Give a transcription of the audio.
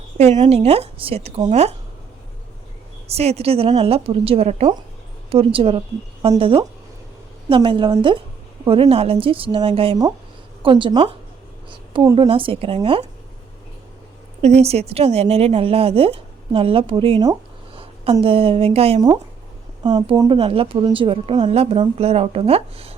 வேணும்னா நீங்கள் சேர்த்துக்கோங்க. சேர்த்துட்டு இதெல்லாம் நல்லா புரிஞ்சு வரட்டும். புரிஞ்சு வந்ததும் நம்ம இதில் வந்து ஒரு 4-5 சின்ன வெங்காயமும் கொஞ்சமாக பூண்டும் நான் சேர்க்குறேங்க. இதையும் சேர்த்துட்டு அந்த எண்ணெயிலே நல்லா அது நல்லா பொரியணும். அந்த வெங்காயமும் பூண்டும் நல்லா புரிஞ்சு வரட்டும். நல்லா ப்ரௌன் கலர் ஆகட்டுங்க.